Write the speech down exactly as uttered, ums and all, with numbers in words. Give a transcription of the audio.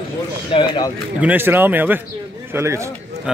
Güneşten almıyor abi. Şöyle geç.